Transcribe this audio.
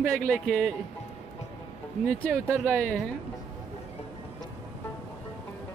Bag लेके नीचे उतर रहे हैं।